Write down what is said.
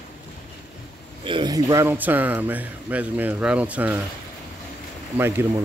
Yeah, he right on time, man. Magic Man's right on time. I might get him on.